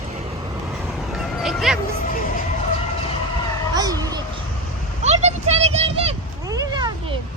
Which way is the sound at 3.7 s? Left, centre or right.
Centre.